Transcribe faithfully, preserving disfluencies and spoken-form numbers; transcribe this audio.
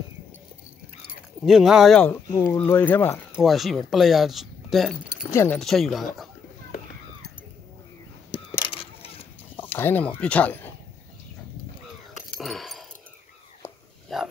ညငါရောက်ဟိုလွယ်ထဲမှာဟိုဟာရှိမယ်ပလေယာတဲ့ကြက်နဲ့တစ်ချက်ယူလာတယ်။ဂိုင်းနဲ့မပြစ်ချတယ်။